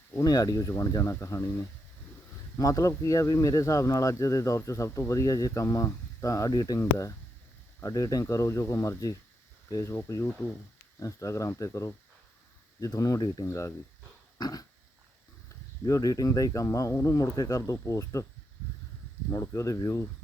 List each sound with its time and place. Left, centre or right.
0.2 s speech: left
1.1 s speech: left
2.6 s speech: left
6.7 s speech: left
11.0 s speech: left
13.4 s speech: left
14.3 s dog: left
15.9 s speech: left
19.3 s speech: left